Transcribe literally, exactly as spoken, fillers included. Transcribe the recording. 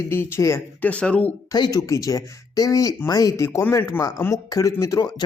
છે તે શરૂ થઈ ચૂકી છે તેવી માહિતી કોમેન્ટમાં અમુક ખેડૂત મિત્રો.